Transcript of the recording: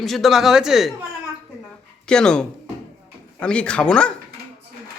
ডিম সিদ্ধ মাখা হয়েছে? কেন, আমি কি খাবো না?